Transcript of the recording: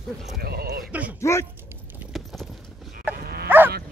Right.